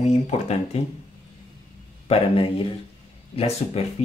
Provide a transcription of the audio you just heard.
Muy importante para medir la superficie.